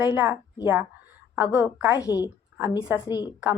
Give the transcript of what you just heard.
या. अगं काय हे? आम्ही सासरी काम.